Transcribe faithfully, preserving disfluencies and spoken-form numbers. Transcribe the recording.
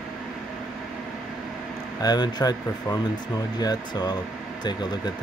I haven't tried performance mode yet, so I'll take a look at that.